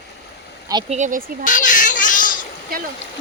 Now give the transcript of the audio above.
এর থেকে বেশি ভালো। চলো।